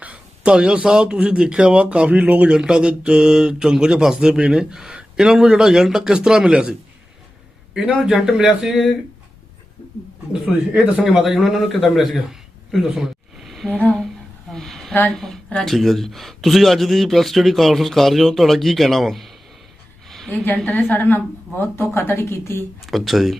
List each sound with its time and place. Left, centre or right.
0.0 s a sound: right
0.5 s speech: centre
2.5 s speech: centre
8.0 s speech: centre
11.0 s a man's voice: centre
14.5 s a sound: centre
15.0 s speech: centre
20.1 s a sound: centre
20.3 s a woman's voice: left
21.6 s speech: left
22.9 s speech: centre